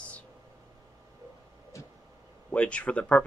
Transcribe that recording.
Which for the purpose